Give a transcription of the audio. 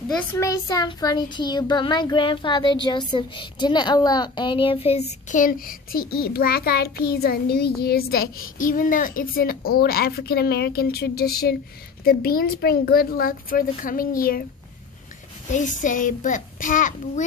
This may sound funny to you, but my grandfather Joseph didn't allow any of his kin to eat black-eyed peas on New Year's Day, even though it's an old African American tradition. The beans bring good luck for the coming year, they say, but Pap.